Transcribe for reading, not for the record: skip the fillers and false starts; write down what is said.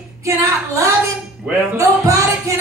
can outlove him. Well, Nobody can.